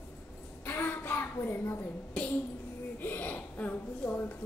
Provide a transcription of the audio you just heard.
I'm back with another banger, and we are.